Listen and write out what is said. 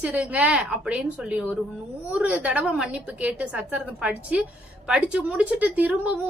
மன்னிச்சிருங்க அப்படின்னு சொல்லி ஒரு 100 தடவை மன்னிப்பு கேட்டு சச்சரிதம் படிச்சு முடிச்சுட்டு திரும்பவும்.